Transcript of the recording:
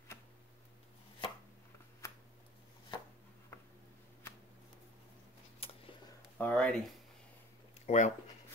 Alrighty. Well,